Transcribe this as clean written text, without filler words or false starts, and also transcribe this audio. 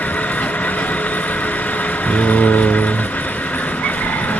Oh.